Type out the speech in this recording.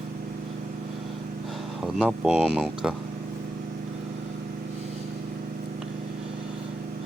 Одна помилка.